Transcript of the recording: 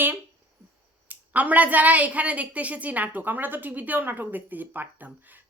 আমরা যারা এখানে দেখতে এসেছি নাটক, আমরা তো টিভিতেও নাটক দেখতে পারতাম।